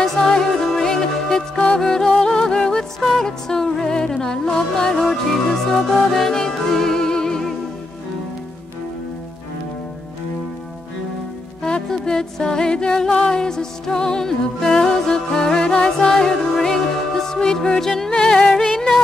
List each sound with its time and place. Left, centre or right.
0.0 s music: centre
11.6 s music: centre
18.1 s music: left